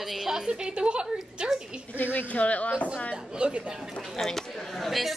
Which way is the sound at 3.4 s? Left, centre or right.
Right.